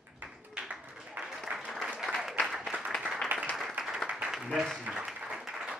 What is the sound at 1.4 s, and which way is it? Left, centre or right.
Applause, right.